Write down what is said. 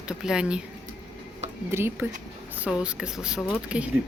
Топляні дріпи, соус кисло-солодкий.